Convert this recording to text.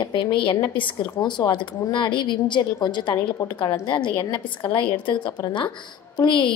எப்பயுமே எண்ணெய் பிசுக்கு இருக்கும். ஸோ அதுக்கு முன்னாடி விம் ஜெல் கொஞ்சம் தண்ணியில் போட்டு கலந்து அந்த எண்ணெய் பிசுக்கெல்லாம் எடுத்ததுக்கப்புறம் தான் புளியை.